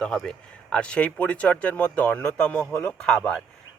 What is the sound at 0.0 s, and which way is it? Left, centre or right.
A man's voice, centre.